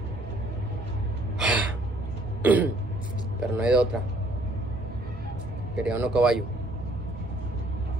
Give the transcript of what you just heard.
Pero no hay de otra. Quería uno caballo.